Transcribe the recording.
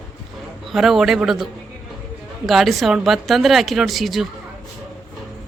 ಹೊರ ಓಡೇ ಬಿಡೋದು. ಗಾಡಿ ಸೌಂಡ್ ಬತ್ತಂದ್ರೆ ಆಕಿ ನೋಡಿ ಶೀಜು.